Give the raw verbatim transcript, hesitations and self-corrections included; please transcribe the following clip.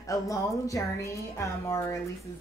A long journey, um, or at least as